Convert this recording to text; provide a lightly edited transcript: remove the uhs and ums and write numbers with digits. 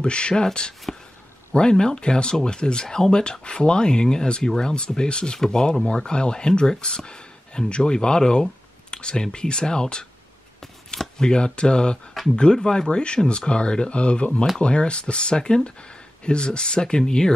Bichette. Ryan Mountcastle with his helmet flying as he rounds the bases for Baltimore. Kyle Hendricks and Joey Votto saying peace out. We got Good Vibrations card of Michael Harris II, his second year.